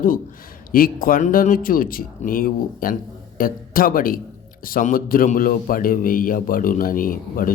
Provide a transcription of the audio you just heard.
ఈ కొండను చూచి నీవు ఎత్తబడి సముద్రములో పడివేయబడునని.